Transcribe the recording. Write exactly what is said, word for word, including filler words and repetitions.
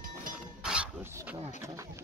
Cam așa.